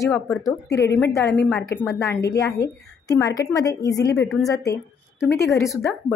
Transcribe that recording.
जी वापरतो ती रेडीमेड डाळ मी मार्केटमधून आणलेली आहे. ती मार्केटमध्ये इझिली भेटून जाते. तुम्ही ती घरीसुद्धा.